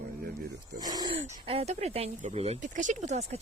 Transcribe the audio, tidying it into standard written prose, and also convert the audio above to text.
Я вірю в тебе. Добрий день. Добрий день. Підкажіть, будь ласка,